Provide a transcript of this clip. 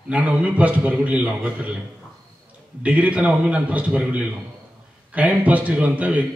ನಾನು ಒಮ್ಮೆ ಫಸ್ಟ್ ಬರ್ಬಿಡ್ಲಿಲ್ಲ, ಅವ್ನು ಗೊತ್ತಿರಲಿ. ಡಿಗ್ರಿ ತನಕ ಒಮ್ಮೆ ನಾನು ಫಸ್ಟ್ ಬರ್ಬಿಡ್ಲಿಲ್ಲ. ಅವ್ನು ಕಾಯಂ ಫಸ್ಟ್ ಇರುವಂಥ.